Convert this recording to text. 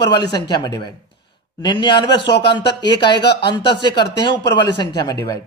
ऊपर वाली संख्या में डिवाइड। 99 100 का अंतर 1 आएगा, अंतर से करते हैं ऊपर वाली संख्या में डिवाइड।